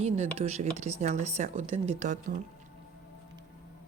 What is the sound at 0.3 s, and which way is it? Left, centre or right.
Speech, right.